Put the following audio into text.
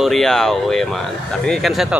Riau. Wih, mantap. Ini ikan setel.